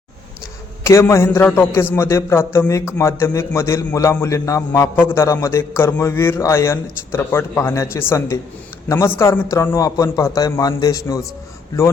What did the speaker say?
के महिंद्रा टॉकीजमध्ये प्राथमिक, माध्यमिकमधील मुलामुलींना माफक दरामध्ये कर्मवीर आयन चित्रपट पाहण्याची संधी. नमस्कार मित्रांनो, आपण पाहताय माणदेश न्यूज.